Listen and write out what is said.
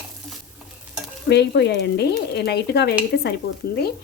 వేగిపోయాయండి. లైట్గా వేగితే సరిపోతుంది.